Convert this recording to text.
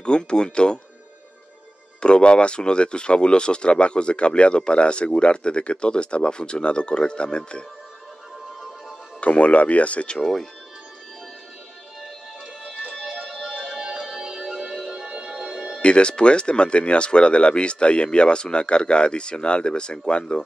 Algún punto, probabas uno de tus fabulosos trabajos de cableado para asegurarte de que todo estaba funcionando correctamente, como lo habías hecho hoy. Y después te mantenías fuera de la vista y enviabas una carga adicional de vez en cuando.